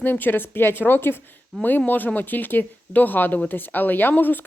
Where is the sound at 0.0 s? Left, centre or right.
Left.